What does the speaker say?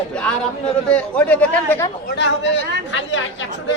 আর আপনার ওইটা দেখেন দেখেন, ওটা হবে খালি 100 টাকা।